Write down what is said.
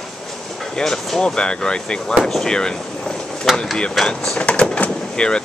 He had a 4-bagger, I think, last year in one of the events here at